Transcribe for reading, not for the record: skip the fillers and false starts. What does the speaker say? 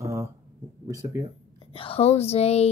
Recipient? Jose.